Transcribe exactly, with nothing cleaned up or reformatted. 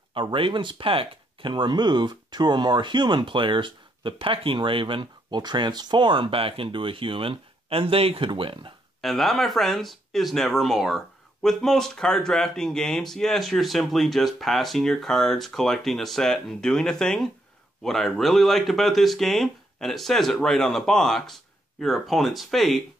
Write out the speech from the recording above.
A raven's peck can remove two or more human players. The pecking raven will transform back into a human, and they could win. And that, my friends, is Nevermore. With most card drafting games, yes, you're simply just passing your cards, collecting a set, and doing a thing. What I really liked about this game, and it says it right on the box, your opponent's fate